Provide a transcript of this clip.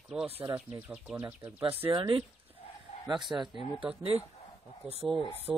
Szeretnék akkor nektek beszélni, meg szeretném mutatni, akkor szó.